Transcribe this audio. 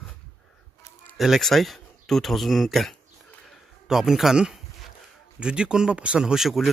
LXI 2010. To apuni khan jodi kunba pasand hoise koile.